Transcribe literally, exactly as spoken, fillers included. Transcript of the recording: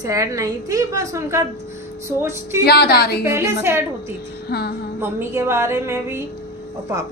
Sad नहीं थी, बस उनका सोचती हूँ बैठ के। याद आ रही होगी मतलब। पहले सैड होती थी हाँ हाँ। मम्मी के बारे में भी और पापा।